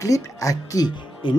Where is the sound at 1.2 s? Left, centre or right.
Left.